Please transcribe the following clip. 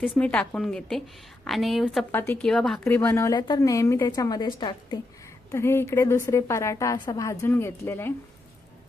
मी टाकून घेते आणि चपाती किंवा भाकरी बनवल्या तर नेहमी त्याच्यामध्येच टाकते. तर हे इकडे दुसरे पराठा असा भाजून घेतलेला आहे.